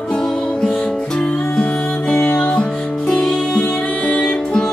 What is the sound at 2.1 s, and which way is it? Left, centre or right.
Music, left.